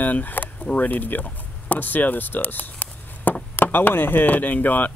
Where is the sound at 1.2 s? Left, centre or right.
Left.